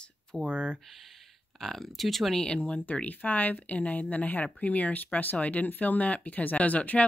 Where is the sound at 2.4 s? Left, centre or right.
Centre.